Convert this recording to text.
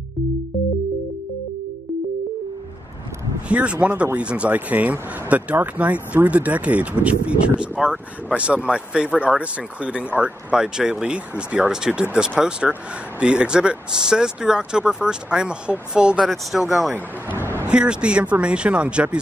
Here's one of the reasons I came, The Dark Knight Through the Decades, which features art by some of my favorite artists, including art by Jae Lee, who's the artist who did this poster. The exhibit says through October 1st. I'm hopeful that it's still going. Here's the information on Geppi's.